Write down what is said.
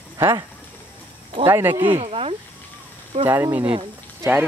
হ্যাঁ, তাই নাকি? 4 মিনিট, 4।